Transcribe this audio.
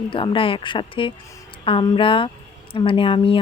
কিন্তু আমরা একসাথে, আমরা মানে আমি।